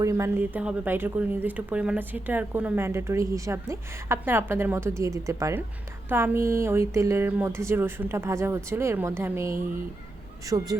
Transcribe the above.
পরিমাণে দিতে হবে বা এটার কোনো নির্দিষ্ট পরিমাণ আছে, সেটার কোনো ম্যান্ডেটরি হিসাব নেই, আপনারা আপনাদের মতো দিয়ে দিতে পারেন। তো আমি ওই তেলের মধ্যে যে রসুনটা ভাজা হচ্ছিলো এর মধ্যে আমি এই সবজি।